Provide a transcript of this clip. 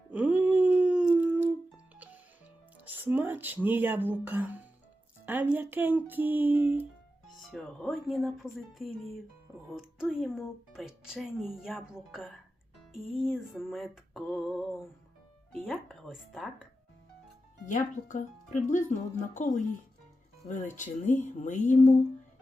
Смачні яблука, а м'якенькі. Сьогодні на позитиві готуємо печені яблука із медком. Як ось так. Яблука приблизно однакової величини миємо.